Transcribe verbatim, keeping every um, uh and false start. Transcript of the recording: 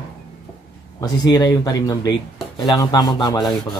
Masisira yung talim ng blade. Kailangan tamang-tama lang yung pag